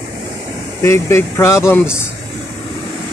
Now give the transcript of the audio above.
Big, big problems.